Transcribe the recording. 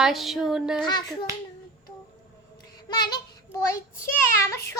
হাসো না। হাসো না তো, মানে বলছে আমার।